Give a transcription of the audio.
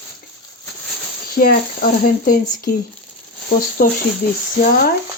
Хек аргентинський по 160.